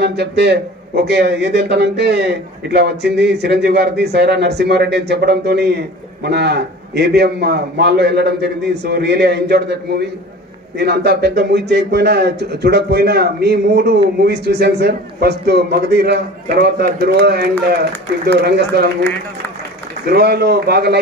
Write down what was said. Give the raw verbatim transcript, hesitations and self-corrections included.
అని చెప్తే ఓకే ఏది వెళ్తానంటే ఇట్లా వచ్చింది చిరంజీవి గారిది సైరా నరసింహారెడ్డి అని చెప్పడంతో మన ఏబిఎం మాల్లో వెళ్ళడం జరిగింది. So really I enjoyed that movie. నేను అంత పెద్ద మూవీ చేయకపోయినా చూ- చూడకపోయినా మీ మూడు మూవీస్ చూశాను సార్. ఫస్ట్ మగధీర, తర్వాత ధ్రువ అండ్ ఇప్పుడు రంగస్థలము. ధ్రువలో బాగా.